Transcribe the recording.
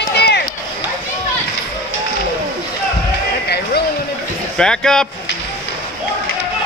There. That guy really wanted to. Back up.